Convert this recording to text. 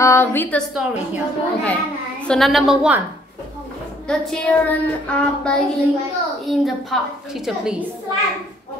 Read the story here. Okay. So now number one. The children are playing in the park. Teacher, please.